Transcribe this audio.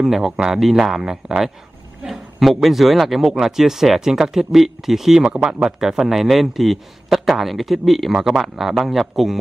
Này hoặc là đi làm này. Đấy. Mục bên dưới là cái mục là chia sẻ trên các thiết bị. Thì khi mà các bạn bật cái phần này lên thì tất cả những cái thiết bị mà các bạn đăng nhập cùng.